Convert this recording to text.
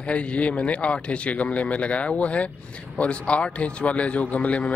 है ये मैंने 8 इंच के गमले में लगाया हुआ है और इस 8 इंच वाले जो गमले में।